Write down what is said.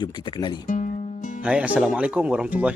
Jom kita kenali. Hai, Assalamualaikum warahmatullahi.